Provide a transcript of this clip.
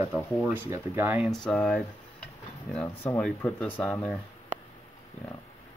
Got the horse, you got the guy inside. You know, somebody put this on there. You know.